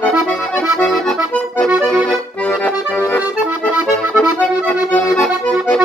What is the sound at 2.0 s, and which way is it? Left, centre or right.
Accordion, centre.